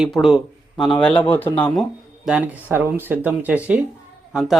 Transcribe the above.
ఇప్పుడు మనం వెళ్ళబోతున్నాము. దానికి సర్వం సిద్ధం చేసి అంతా.